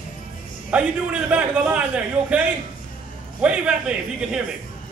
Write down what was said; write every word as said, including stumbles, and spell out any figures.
How you doing in the back of the line there? You okay? Wave at me if you can hear me.